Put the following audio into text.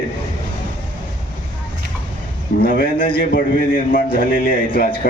नव्यानं जे बडवे निर्माण झालेले आहेत राजकारणात.